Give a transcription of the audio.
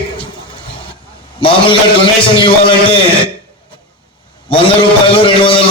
మామూలుగా డొనేషన్లు ఇవ్వాలంటే 100 రూపాయలు, 200.